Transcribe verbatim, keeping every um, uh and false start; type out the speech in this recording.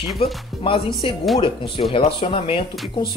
Mas insegura com seu relacionamento e com seu